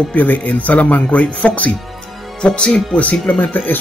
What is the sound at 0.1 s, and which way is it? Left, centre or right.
Speech, left.